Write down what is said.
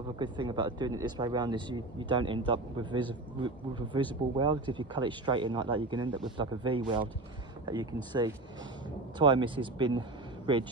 A good thing about doing it this way round is you don't end up with a visible weld, because if you cut it straight in like that, you can end up with like a V weld that you can see. Time this has been ridged.